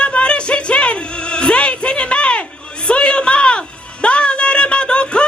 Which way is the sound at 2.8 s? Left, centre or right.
Left.